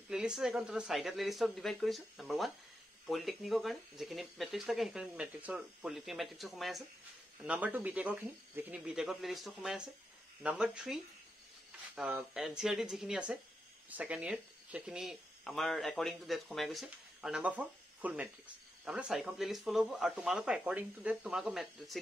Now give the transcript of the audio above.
Playlist এখন তাতে চাৰিটা প্লেলিষ্টত ডিভাইড কৰিছোঁ। নাম্বাৰ 1, পলিটেকনিকৰ কাৰণে যিখিনি মেট্ৰিক্স থাকে, সেইখিনি মেট্ৰিক্সৰ পলিটেকনিক মেট্ৰিক্সত সোমাই আছে। নাম্বাৰ 2, বি টেকৰখিনি, যিখিনি বি টেকৰ প্লেলিষ্টত সোমাই আছে। নাম্বাৰ 3, NCERTত যিখিনি আছে ছেকেণ্ড ইয়েৰ, সেইখিনি আমাৰ according to date সোমাই গৈছে। আৰু নাম্বাৰ 4, ফুল মেট্ৰিক্স। তাৰমানে চাৰিখন প্লেলিষ্ট ফ'ল' হ'ব আৰু তোমালোকৰ according to date তোমালোকৰ।